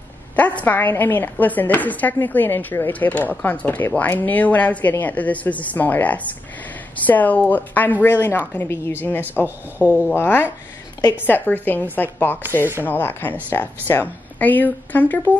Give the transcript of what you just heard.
That's fine. I mean, listen, this is technically an entryway table, a console table. I knew when I was getting it that this was a smaller desk. So I'm really not going to be using this a whole lot, except for things like boxes and all that kind of stuff. So are you comfortable?